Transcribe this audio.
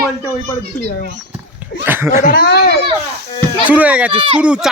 শুরু হয়ে গেছে, শুরু।